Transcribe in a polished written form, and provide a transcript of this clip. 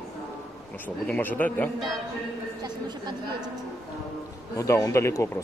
Ну что, будем ожидать, да? Да. Сейчас он уже подъедет. Ну да, он далеко просто.